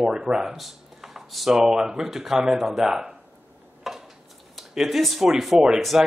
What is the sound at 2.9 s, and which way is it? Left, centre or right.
Speech, centre.